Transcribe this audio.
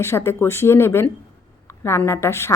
সাথে কষিয়ে নেবেন, রান্নাটার স্বাদ।